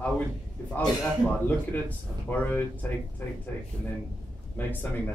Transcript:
If I was Apple, I'd look at it, I'd borrow, take, take, take, and then make something that.